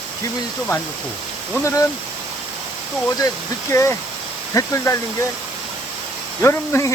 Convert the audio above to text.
기분이 좀 안 좋고, 오늘은 또 어제 늦게 댓글 달린 게 여름능이.